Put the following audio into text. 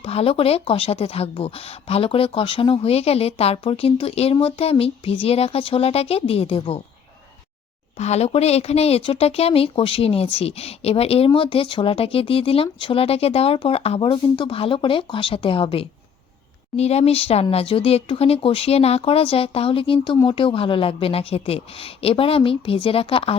ভালো করে কষাতে থাকবো। ভালো করে কষানো হয়ে গেলে তারপর কিন্তু এর মধ্যে আমি ভিজিয়ে রাখা ছোলাটাকে দিয়ে দেব। ভালো করে এখানে এঁচোড়টাকে আমি কষিয়ে নিয়েছি। এবার এর মধ্যে ছোলাটাকে দিয়ে দিলাম। ছোলাটাকে দেওয়ার পর আবারও কিন্তু ভালো করে কষাতে হবে। নিরামিষ রান্না যদি একটুখানি কষিয়ে না করা যায় তাহলে কিন্তু মোটেও ভালো লাগবে না খেতে। এবার আমি ভেজে রাখা